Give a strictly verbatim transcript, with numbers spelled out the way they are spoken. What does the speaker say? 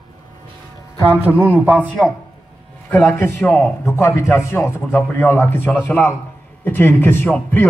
Quand nous nous pensions que la question de cohabitation, ce que nous appelions la question nationale, était une question prioritaire.